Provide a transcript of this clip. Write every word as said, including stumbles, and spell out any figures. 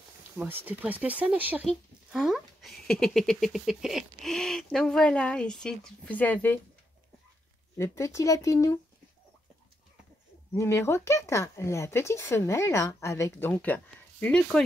Bon, c'était presque ça, ma chérie. Hein? Donc voilà, ici, vous avez le petit lapinou numéro quatre, la petite femelle, avec donc le collier.